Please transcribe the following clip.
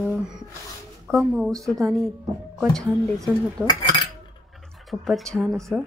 इतकं मऊसूद आणि इतकं छान बेसन होतं, खूपच छान असं.